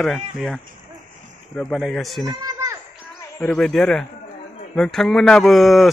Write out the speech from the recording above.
आरो नैया फुरा बानायगासिनो ओरैबायदि आरो। नोंथांमोनाबो।